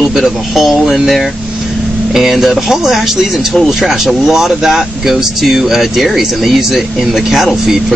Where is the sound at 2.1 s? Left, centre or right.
Centre.